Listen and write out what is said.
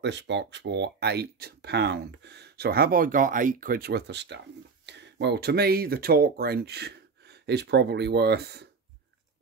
This box for £8. So have I got 8 quid's worth of stuff? Well, to me, the torque wrench is probably worth